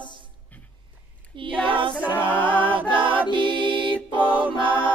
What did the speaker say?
Jaz rada bi.